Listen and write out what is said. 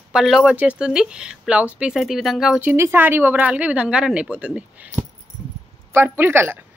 పల్లో వచ్చేస్తుంది. Blouse piece అయితే ఈ విధంగా వచ్చింది. శారీ ఓవరాల్గా ఈ విధంగా రన్ అయిపోతుంది. Purple colour.